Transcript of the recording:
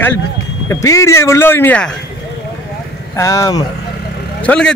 பீடியை உள்ளோமியா. ஆமாம், சொல்லுங்க.